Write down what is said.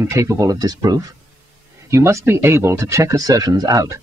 Incapable of disproof? You must be able to check assertions out.